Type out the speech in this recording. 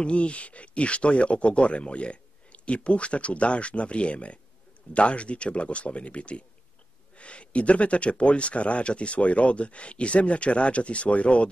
Njih i što je oko gore moje, i puštat ću dažd na vrijeme, daždi će blagosloveni biti. I drveta će poljska rađati svoj rod, i zemlja će rađati svoj rod.